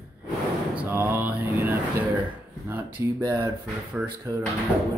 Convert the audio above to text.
It's all hanging up there. Not too bad for a first coat on that wood.